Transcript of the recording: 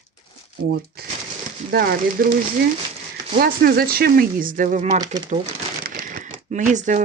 От. Далі, друзі. Власне, за чим ми їздили в Маркетопт? Ми їздили.